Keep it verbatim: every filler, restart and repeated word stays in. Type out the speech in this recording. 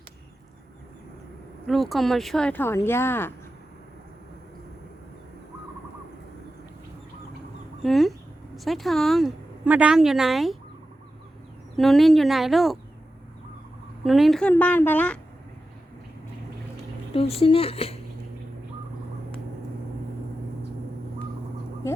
ลูกก็มาช่วยถอนหญ้า หืมสร้อยทอง มาดามอยู่ไหน หนูนินอยู่ไหนลูก หนูนินขึ้นบ้านไปละ ดูสิเนี่ย